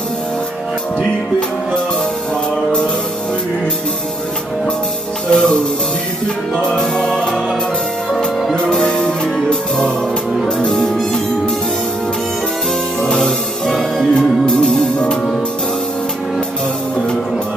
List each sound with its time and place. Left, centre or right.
5.3 s music: centre
6.6 s music: centre
8.5 s music: centre
13.0 s music: centre